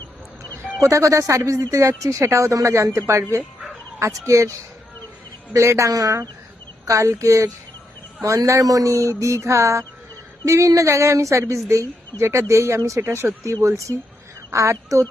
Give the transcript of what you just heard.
কোথায় কোথায় সার্ভিস দিতে যাচ্ছি সেটাও তোমরা জানতে পারবে। আজকের বেলডাঙ্গা, কালকের মন্দারমণি, দীঘা, বিভিন্ন জায়গায় আমি সার্ভিস দেই। যেটা দেই আমি সেটা সত্যিই বলছি। আর তো।